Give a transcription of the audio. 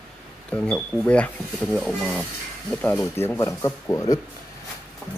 Thương hiệu Cube, một cái thương hiệu mà rất là nổi tiếng và đẳng cấp của Đức.